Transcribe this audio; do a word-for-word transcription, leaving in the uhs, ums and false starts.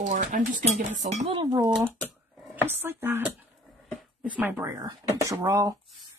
Or I'm just gonna give this a little roll, just like that, with my brayer. Make sure we're all